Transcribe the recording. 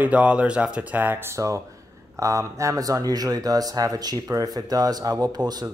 $40 after tax. So Amazon usually does have it cheaper. If it does, I will post a